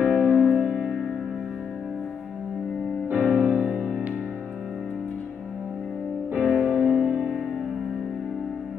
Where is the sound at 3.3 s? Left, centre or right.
Centre.